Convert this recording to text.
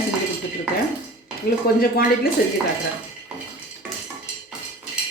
செஞ்சு கொடுத்துட்ருக்கேன். உங்களுக்கு கொஞ்சம் குவான்டிட்டியில் செஞ்சு காட்டுறேன்.